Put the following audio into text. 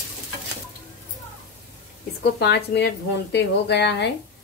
इसको 5 मिनट भूनते हो गया है।